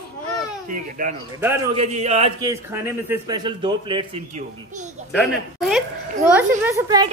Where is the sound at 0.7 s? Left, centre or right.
Right.